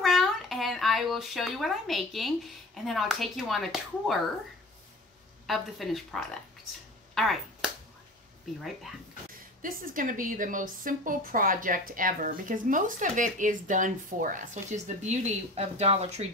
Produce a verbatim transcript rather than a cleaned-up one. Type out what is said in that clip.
Around and I will show you what I'm making, and then I'll take you on a tour of the finished product. All right, be right back. This is gonna be the most simple project ever because most of it is done for us, which is the beauty of Dollar Tree.